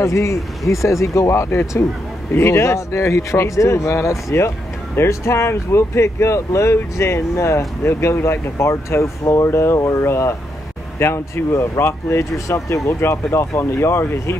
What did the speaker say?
He says he go out there too. He goes out there, he trucks too, man. That's yep. There's times we'll pick up loads and they'll go like to Bartow, Florida, or down to Rockledge or something. We'll drop it off on the yard because he